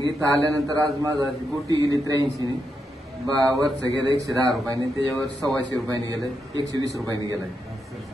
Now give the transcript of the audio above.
इथं आल्यानंतर आज माझा गोटी गेली 83ने, वरचं गेलं 110 रुपयाने, त्याच्यावर 125 रुपयाने गेलं, 120 रुपयाने गेलं.